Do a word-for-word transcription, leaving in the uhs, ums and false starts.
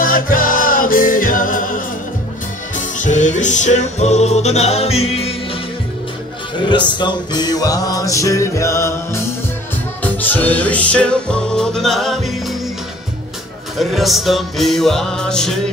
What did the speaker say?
Kamienia, żeby się pod nami rozstąpiła ziemia, żeby się pod nami rozstąpiła ziemia.